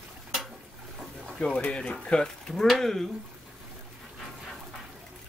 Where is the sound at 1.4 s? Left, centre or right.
Left.